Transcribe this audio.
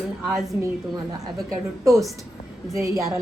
आज मी तुम्हाला avocado toast जे यारा.